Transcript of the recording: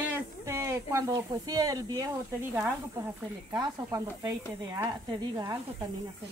Cuando pues sí el viejo te diga algo, pues hacerle caso. Cuando Pei te diga algo, también hacerle.